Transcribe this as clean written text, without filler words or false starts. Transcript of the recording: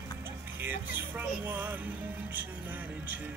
To kids from 1 to 92.